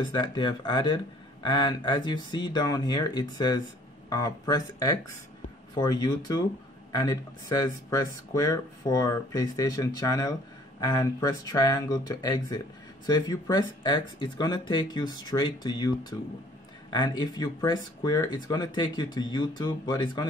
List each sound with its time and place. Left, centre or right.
0.0 s speech: centre